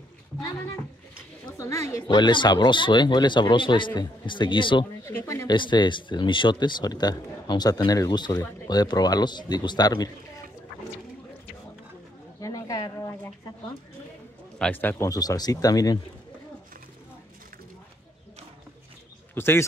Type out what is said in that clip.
Huele sabroso, ¿eh? Huele sabroso este guiso, mixiotes. Ahorita vamos a tener el gusto de poder probarlos, degustar, miren. Ahí está con su salsita, miren. Usted hizo.